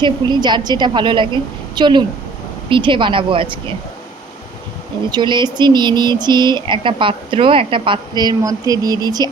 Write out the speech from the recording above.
পুলি, যার যেটা ভালো লাগে। চলুন পিঠে বানাবো আজকে। এই যে চলে এসেছি, নিয়ে নিয়েছি একটা পাত্র, একটা পাত্রের মধ্যে দিয়ে দিয়েছি।